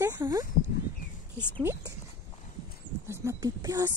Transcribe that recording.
Hm? Gehst mit? Lass mal Pipi.